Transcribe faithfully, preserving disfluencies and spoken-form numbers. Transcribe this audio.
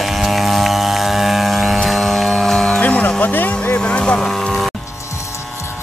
¿Firmo una foto? Sí, pero no importa.